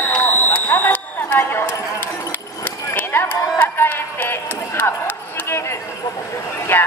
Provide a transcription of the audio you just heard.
若松様よ。枝も栄えて葉も茂る。